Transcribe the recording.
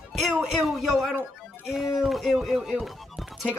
Ew, ew, yo, I don't... Ew, ew, ew, ew. Take